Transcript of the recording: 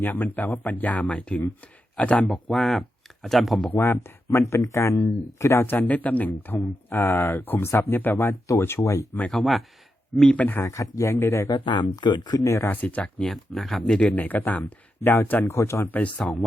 เนี่ยมันแปลว่าปัญญาหมายถึง อาจารย์บอกว่าอาจารย์ผมบอกว่ามันเป็นการคือดาวจันทร์ได้ตำแหน่งธง ขุมทรัพย์เนี่ยแปลว่าตัวช่วย หมายความว่า มีปัญหาขัดแย้งใด ๆ ก็ตามเกิดขึ้นในราศีจักรเนี้ยนะครับในเดือนไหนก็ตาม ดาวจันทร์โคจรไป2